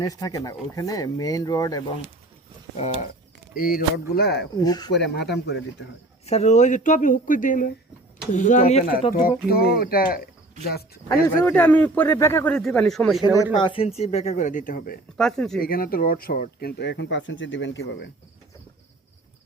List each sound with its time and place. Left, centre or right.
0.0 s speech: centre
3.5 s speech: left
4.5 s speech: centre
4.9 s speech: left
6.2 s speech: left
11.1 s speech: centre
13.2 s speech: centre; by 14.9 s left
15.2 s speech: centre
15.6 s speech: left